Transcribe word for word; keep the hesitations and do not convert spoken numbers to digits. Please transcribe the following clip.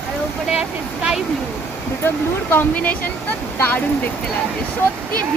আর উপরে আছে sky blue. দুটো ব্লুর কম্বিনেশন তো দারুণ দেখতে লাগছে সত্যি।